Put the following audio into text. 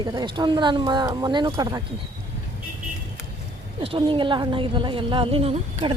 ಎಷ್ಟೊಂದು ನಾನು ಮೊನ್ನೆನೂ ಕಡ್ದು ಹಾಕೀನಿ. ಎಷ್ಟೊಂದು ಹಿಂಗೆಲ್ಲ ಹಣ್ಣಾಗಿದ್ವಲ್ಲ ಎಲ್ಲ ಅಲ್ಲಿ ನಾನು ಕಡ್ದು.